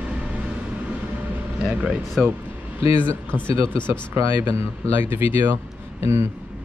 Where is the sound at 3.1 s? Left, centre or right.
Left.